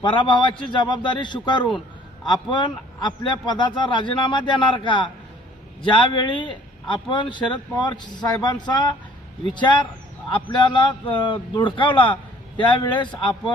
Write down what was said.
पराभवाची जबाबदारी स्वीकारून आपण आपल्या पदाचा राजीनामा देणार का? ज्यावेळी आपण शरद पवार साहेबांचा विचार आपल्याला धुडकावला, त्यावेळेस आपण.